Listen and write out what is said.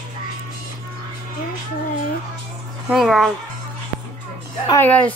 Hang on. Alright guys.